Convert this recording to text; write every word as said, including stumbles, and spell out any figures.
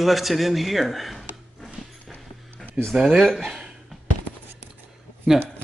Left it in here. Is that it? No.